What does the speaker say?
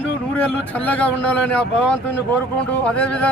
నూరేళ్లు చల్లగా ఉండాలని ఆ భగవంతుని కోరుకుంటూ, అదేవిధంగా.